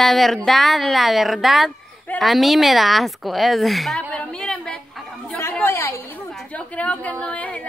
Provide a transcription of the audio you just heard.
La verdad, a mí me da asco. Va, pero miren, ve, yo creo que no es.